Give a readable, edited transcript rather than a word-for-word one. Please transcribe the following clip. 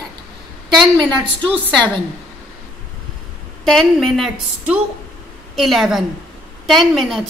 10 minutes to 7, 10 minutes to 11, 10 minutes.